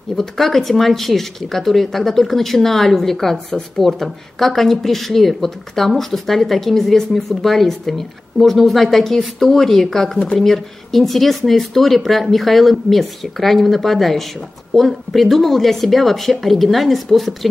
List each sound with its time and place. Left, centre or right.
0.1 s speech: centre
10.1 s speech: centre
10.4 s speech: centre